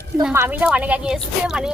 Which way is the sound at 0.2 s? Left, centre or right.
Centre.